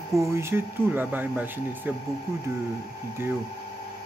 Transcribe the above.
Corriger tout là-bas, imaginez, c'est beaucoup de vidéos.